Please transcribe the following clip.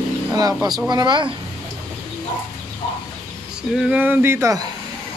Ano, pasok ka na ba? Sino na nandito?